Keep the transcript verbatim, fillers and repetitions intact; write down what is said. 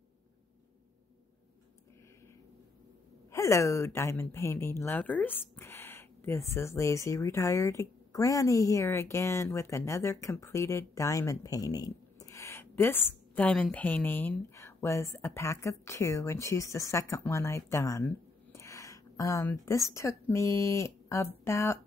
Hello, diamond painting lovers. This is Lazy Retired Granny here again with another completed diamond painting. This diamond painting was a pack of two, and she's the second one I've done. Um, this took me about